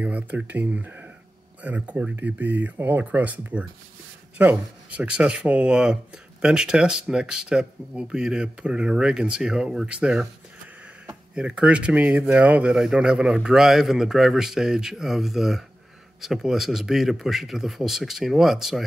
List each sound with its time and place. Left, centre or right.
0.0 s speech: centre